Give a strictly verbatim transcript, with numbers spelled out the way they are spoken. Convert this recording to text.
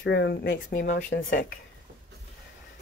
Room makes me motion sick.